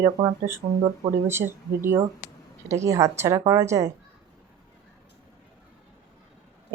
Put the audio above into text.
এরকম একটা সুন্দর পরিবেশের ভিডিও, সেটা কি হাতছাড়া করা যায়?